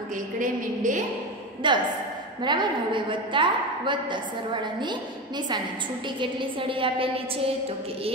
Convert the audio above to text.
કે એકડે મીંડે 10, બરાબર? હવે વત્તા વત્તા સરવાળાની નિશાની. છૂટી કેટલી સળી આપેલી છે? તો કે